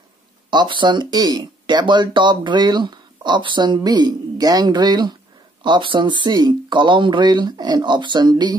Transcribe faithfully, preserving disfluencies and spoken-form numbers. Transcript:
Option A, table top drill, option B, gang drill, option C, column drill and option D.